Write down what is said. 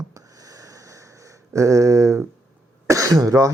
Rahip.